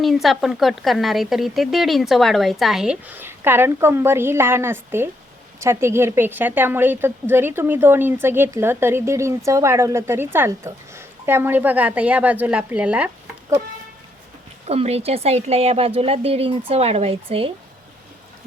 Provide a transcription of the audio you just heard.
Inch आपण cut करणार आहे, तर इथे 1.5 इंच वाढवायचं आहे, कारण कंबर ही लहान असते छाती घेरपेक्षा. त्यामुळे इथं जरी तुम्ही 2 इंच घेतलं तरी 1.5 इंच वाढवलं तरी चालतं. त्यामुळे बघा, आता या बाजूला आपल्याला कमरेच्या साईडला या बाजूला 1.5 इंच वाढवायचं आहे.